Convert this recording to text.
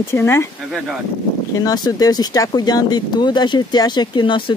Né? É verdade. Que nosso Deus está cuidando de tudo. A gente acha que nosso